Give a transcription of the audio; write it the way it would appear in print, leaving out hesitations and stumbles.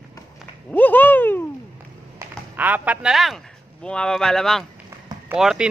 Woohoo! Apat na lang. Bumababa lamang. 14.